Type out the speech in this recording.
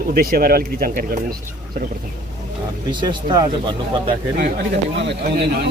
उद्देश्यबारे अलिकति जानकारी गरिदिनुहोस् सर्वप्रथम। विशेष त आज भन्नुपर्दाखेरि।